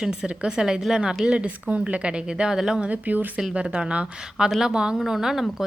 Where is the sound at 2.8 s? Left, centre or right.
Right.